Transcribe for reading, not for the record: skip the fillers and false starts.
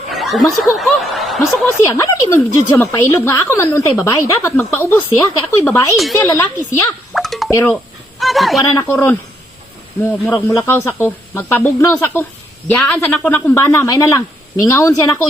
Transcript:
Ug masuko ko. Masuko siya. Ngano di man jud siya magpailob nga ako man untay babae, dapat magpaubos siya kay ako'y babae, siya lalaki siya. Pero nakuha na nako ron. Murag mulakaw sa ko, magpabugnaw sa ko. Diyaan sa nako na kumbana, may na lang. Mingawon siya nako.